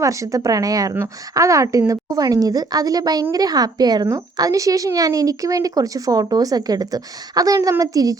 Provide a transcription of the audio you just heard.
വർഷത്തെ പ്രണയമായിരുന്നു. അതാട്ട് ഇന്ന് പൂവണിഞ്ഞത്. അതിൽ ഭയങ്കര ഹാപ്പി ആയിരുന്നു. അതിനുശേഷം ഞാൻ എനിക്ക് വേണ്ടി കുറച്ച് ഫോട്ടോസൊക്കെ എടുത്തു. അത് കഴിഞ്ഞ് നമ്മൾ തിരിച്ചു.